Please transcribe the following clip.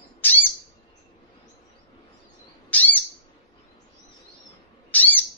(no speech)